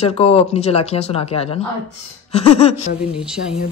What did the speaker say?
को अपनी चलाकियां सुना के आ जाना। अच्छा। अभी नीचे आई हूँ।